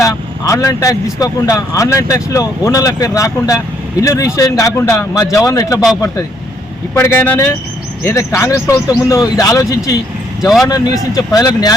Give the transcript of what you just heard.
Online tax తీసుకోకుండా, online ట్యాక్స్లో ఓనర్ల పేరు రాకుండా, ఇల్లు రిజిస్ట్రేషన్ కాకుండా మా జవాన్లు ఎట్లా బాగుపడుతుంది? ఇప్పటికైనానే ఏదైతే కాంగ్రెస్ ప్రభుత్వం ఉందో ఇది ఆలోచించి జవాన్లు నివసించే ప్రజలకు న్యాయం.